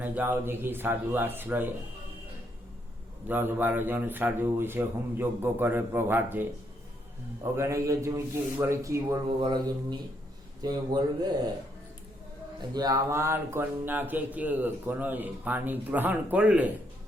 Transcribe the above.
যাও দেখি সাধু আশ্রয়ে 10-12 জন সাধু বসে হোমযজ্ঞ করে প্রভাতে। ওখানে গিয়ে তুমি কি বলে কি বলবো বলো গিন্নি? তুমি বলবে যে আমার কন্যাকে কি কোনো পানি গ্রহণ করলে?